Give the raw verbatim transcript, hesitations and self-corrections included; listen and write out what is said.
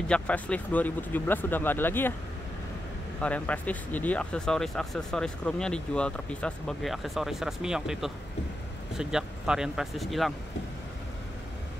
Sejak facelift dua ribu tujuh belas sudah nggak ada lagi ya varian Prestige. Jadi aksesoris-aksesoris chrome-nya dijual terpisah sebagai aksesoris resmi waktu itu, sejak varian Prestige hilang.